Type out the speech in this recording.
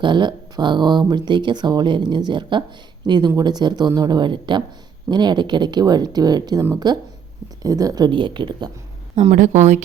കാല് ഭാഗമാകുമ്പോഴത്തേക്ക് സവോള അരിഞ്ഞത് ചേർക്കാം. ഇനി ഇതും കൂടെ ചേർത്ത് ഒന്നുകൂടെ വഴറ്റാം. ഇങ്ങനെ ഇടയ്ക്കിടയ്ക്ക് വഴറ്റി വഴറ്റി നമുക്ക് ഇത് റെഡിയാക്കിയെടുക്കാം. നമ്മുടെ കോവയ്ക്ക.